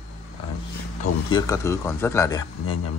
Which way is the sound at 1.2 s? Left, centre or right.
Centre.